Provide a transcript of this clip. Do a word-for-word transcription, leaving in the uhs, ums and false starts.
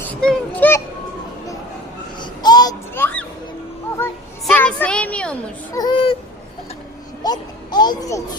Çünkü Ecre Seni sevmiyormuş. Ecre.